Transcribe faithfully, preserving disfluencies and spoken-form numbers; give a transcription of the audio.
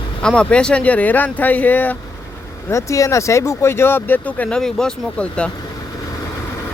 આમાં પેસેન્જર હેરાન થાય છે, નથી એના સાહેબુ કોઈ જવાબ દેતું કે નવી બસ મોકલતા.